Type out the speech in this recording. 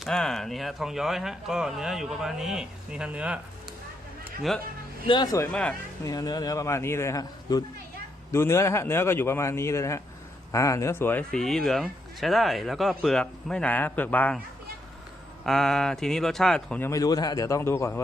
นี่ฮะทองย้อยฮะก็เนื้ออยู่ประมาณนี้นี่ฮะเนื้อสวยมากนี่ฮะเนื้อประมาณนี้เลยฮะ ดูเนื้อนะฮะเนื้อก็อยู่ประมาณนี้เลยนะฮะเนื้อสวยสีเหลืองใช้ได้แล้วก็เปลือกไม่หนาเปลือกบาง ทีนี้รสชาติผมยังไม่รู้นะฮะเดี๋ยวต้องดูก่อนว่า